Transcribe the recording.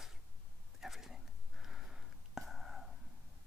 Everything.